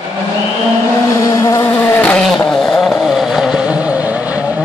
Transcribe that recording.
(no speech)